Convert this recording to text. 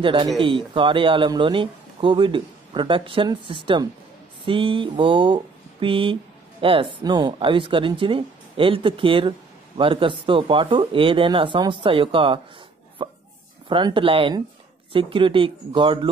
కార్యాలయంలోని Covid protection system COPS ను ఆవిష్కరించింది. Health care వర్కర్స్తో పాటు ఏదైనా సంస్థ యొక్క front line security గార్డులు.